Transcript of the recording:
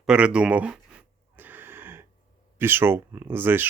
Передумав. Пішов, зайшов.